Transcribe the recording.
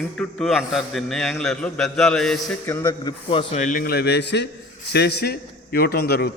2 అంటారు దీన్ని. యాంగిలర్లు బెజ్జాలు వేసి కింద గ్రిప్ కోసం వెల్డింగ్లో వేసి చేసి ఇవ్వటం జరుగుతుంది.